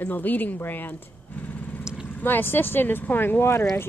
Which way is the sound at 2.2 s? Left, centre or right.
Left.